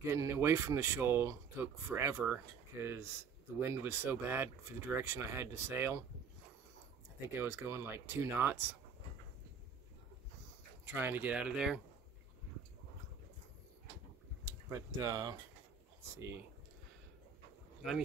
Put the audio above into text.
Getting away from the shoal took forever because the wind was so bad for the direction I had to sail. I think I was going like 2 knots trying to get out of there. But let's see.